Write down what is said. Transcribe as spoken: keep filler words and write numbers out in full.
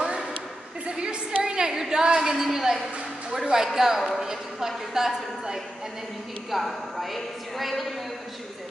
Because if you're staring at your dog and then you're like, where do I go? You have to collect your thoughts, but it's like, and then you can go, right? Because you were able to move and she was able.